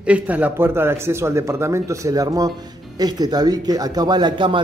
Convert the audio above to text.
Esta es la puerta de acceso al departamento, se le armó este tabique. Acá va la cama.